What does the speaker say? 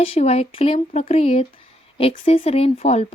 याशिवाय क्लेम प्रक्रियेत access rainfall.